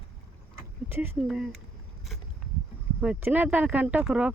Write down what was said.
వచ్చేసింది. వచ్చినా దానికంటే ఒక రూపాయి.